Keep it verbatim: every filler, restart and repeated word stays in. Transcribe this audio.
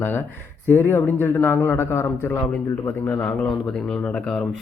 சரி அப்படின்னு சொல்லிட்டு நாங்களும் நடக்க ஆரம்பிச்சிடலாம் அப்படின்னு சொல்லிட்டு பார்த்தீங்கன்னா நாங்களும் வந்து பார்த்தீங்கன்னா நடக்க ஆரம்பிச்சிட்டோம்.